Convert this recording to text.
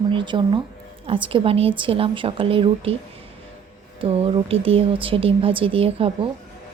জন্য আজকে বানিয়েছিলাম সকালে রুটি, তো রুটি দিয়ে হচ্ছে ডিম ভাজি দিয়ে খাবো।